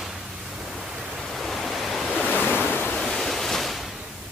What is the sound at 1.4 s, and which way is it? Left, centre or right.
Pink noise, centre.